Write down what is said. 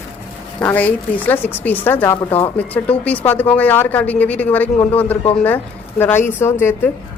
நாங்கள் 8 பீஸில் 6 பீஸ் தான் சாப்பிட்டோம். மிச்சம் 2 பீஸ் பார்த்துக்கோங்க, யாருக்காண்டி இங்கே வீட்டுக்கு வரைக்கும் கொண்டு வந்திருக்கோம்னு. இந்த ரைஸும் சேர்த்து.